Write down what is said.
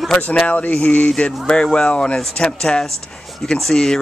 Personality, he did very well on his temp test. You can see he